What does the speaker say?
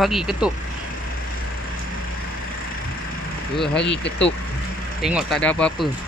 Hari ketuk. 2 hari ketuk. Tengok tak ada apa-apa.